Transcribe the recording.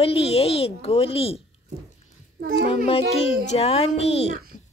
गोली है ये गोली, मम्मा की जानी।